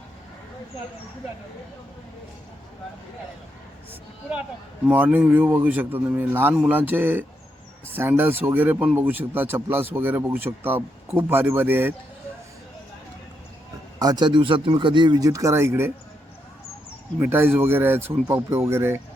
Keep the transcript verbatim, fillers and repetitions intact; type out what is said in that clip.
Morning view बघू शकता तुम्ही. लहान मुलांचे सँडल्स वगैरे पण बघू शकता, चपलास वगैरे बघू शकता. खूप भारी भारी आहेत. आजच्या दिवसात तुम्ही कधीही विजिट करा इकडे. मिठाईज वगैरे आहेत, सोनपापडे वगैरे.